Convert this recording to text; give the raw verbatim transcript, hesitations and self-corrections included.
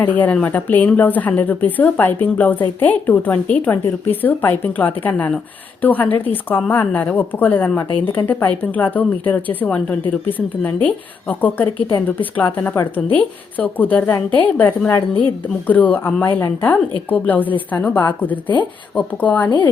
అడిగారనమాట. Plain blouse hundred rupees, piping blouse అయితే two twenty, twenty rupees piping క్లాత్కి అన్నాను. Two hundred తీసుకో అమ్మా అన్నారు. ఒప్పుకోలేదనమాట. ఎందుకంటే piping cloth metre వచ్చేసి one twenty rupees ఉంటుందండి. ఒక్కొక్కరికి ten rupees cloth అన్న పడుతుంది. సో కుదరదంటే బ్రతిమలాడింది. ముగ్గురు అమ్మాయిలంట, ఎక్కువ బ్లౌజులు ఇస్తాను బాగా కుదిరితే ఒప్పుకో అని.